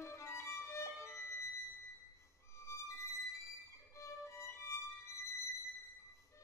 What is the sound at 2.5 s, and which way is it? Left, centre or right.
Music, left.